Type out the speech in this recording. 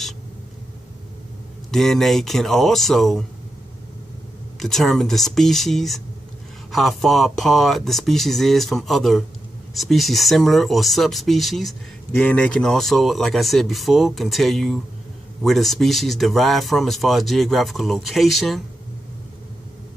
DNA can also determine the species, how far apart the species is from other species similar or subspecies. DNA can also, like I said before, can tell you where the species derived from as far as geographical location.